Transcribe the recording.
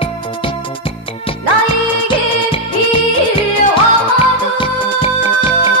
나에게 밀려와도.